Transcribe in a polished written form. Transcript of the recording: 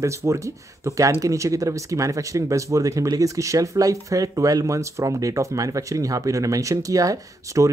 Best 4 की। तो can के नीचे की तरफ इसकी manufacturing best 4 देखने मिलेगी। इसकी शेल्फ लाइफ है 12 months from date of manufacturing, यहाँ पे इन्होंने मेंशन किया है। स्टोरेज।